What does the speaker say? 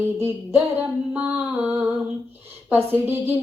దిద్దరమ్మా. పసిడిగి.